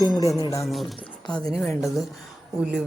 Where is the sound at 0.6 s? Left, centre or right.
Centre.